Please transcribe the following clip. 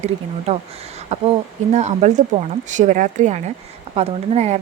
ഇരിക്കുന്നു കേട്ടോ. അപ്പോൾ ഇന്ന് അമ്പലത്തിൽ പോകണം, ശിവരാത്രിയാണ്. അപ്പോൾ അതുകൊണ്ട് തന്നെ.